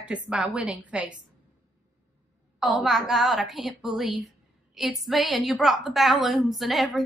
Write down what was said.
Practice my winning face. Oh my God, I can't believe it's me and you brought the balloons and everything.